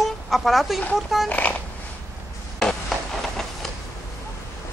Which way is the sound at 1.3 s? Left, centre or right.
Left.